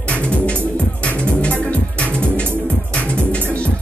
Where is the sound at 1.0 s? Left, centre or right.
Left.